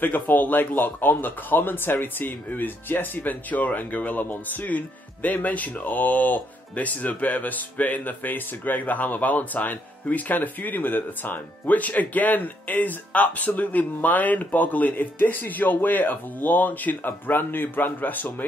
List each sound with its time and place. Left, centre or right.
0.0 s speech: left